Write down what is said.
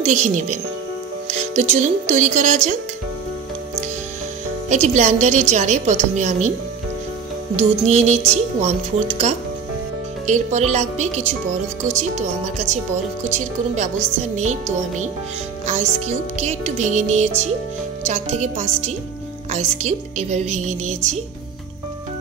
দেখে নেবেন। তো চলুন তৈরি করা যাক। একটি ব্লেন্ডারের জারে প্রথমে আমি দুধ নিয়ে নিচ্ছি 1/4 কাপ। এরপরে লাগবে কিছু বরফ কুচি। তো আমার কাছে বরফ কুচির কোনো ব্যবস্থা নেই, তো আমি আইস কিউবকে একটু ভেঙে নিয়েছি, 4 থেকে 5টি আইস কিউব এভাবে ভেঙে নিয়েছি।